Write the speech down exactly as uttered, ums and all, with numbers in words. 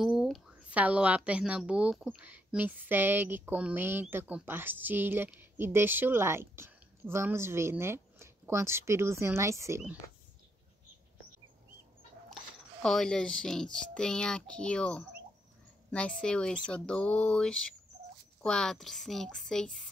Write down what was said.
Saloá, Pernambuco. Me segue, comenta, compartilha e deixa o like. Vamos ver, né? Quantos peruzinhos nasceu. Olha, gente, tem aqui, ó. Nasceu esse, ó, dois, quatro, cinco, seis,